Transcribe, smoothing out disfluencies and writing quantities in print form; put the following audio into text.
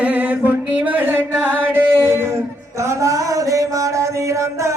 பொன்னிவள நாடு. காலாலே மடதிறந்த.